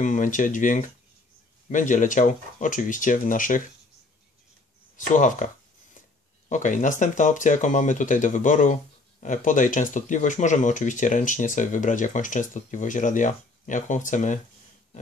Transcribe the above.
Momencie dźwięk będzie leciał oczywiście w naszych słuchawkach. Ok, następna opcja, jaką mamy tutaj do wyboru, podaj częstotliwość. Możemy oczywiście ręcznie sobie wybrać jakąś częstotliwość radia, jaką chcemy.